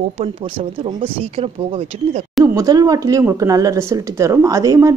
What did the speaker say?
Open போர்ஸை வந்து ரொம்ப சீக்கிரம் போக வச்சிடும். இதை வந்து முதல் வாட்டிலேயே உங்களுக்கு நல்ல ரிசல்ட் தரும். அதே மாதிரி.